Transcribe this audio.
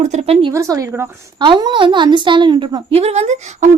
கொடுத்துருப்பேன்னு இவர் சொல்லியிருக்கணும். அவங்களும் வந்து அந்த ஸ்டாண்டில் நின்றுக்கணும். இவர் வந்து அவங்க.